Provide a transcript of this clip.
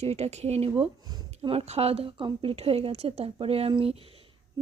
খিচুড়িটা খেয়ে নেব। আমার খাওয়া দাওয়া কমপ্লিট হয়ে গেছে। তারপরে আমি।